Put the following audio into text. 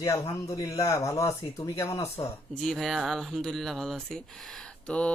জি আলহামদুলিল্লাহ ভালো আছি, তুমি কেমন আছো? জি ভাইয়া আলহামদুলিল্লাহ ভালো আছি। তো।